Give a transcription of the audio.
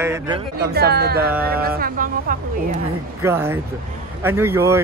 Kamsahamnida. Mas mabango ka, kuya. Oh my God. Ano yun?